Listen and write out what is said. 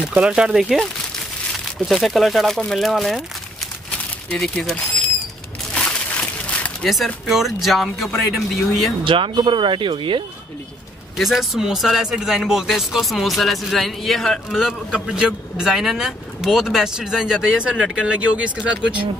Colour chart देखिए, कुछ ऐसे कलर चार्ट आपको मिलने वाले हैं। ये देखिए सर, ये सर प्योर जाम के ऊपर आइटम दी हुई है। जाम के ऊपर वैरायटी होगी ये। ये लीजिए। ये सर समोसा लेस डिजाइन बोलते हैं इसको, समोसा लेस डिजाइन। ये हर मतलब कपड़े जब डिजाइनर ना बहुत बेस्ट डिजाइन जाता है। ये सर लटकन लगी होगी इसके साथ कुछ।